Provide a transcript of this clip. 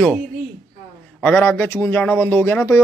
अगर आगे चून जाना बंद हो गया ना तो ये।